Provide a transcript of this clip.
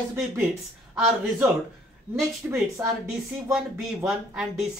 SB bits are reserved. Next bits are DC1B1 and DC.